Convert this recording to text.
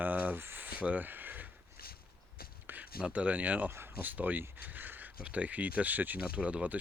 Na terenie Ostoi w tej chwili też sieci Natura 2000.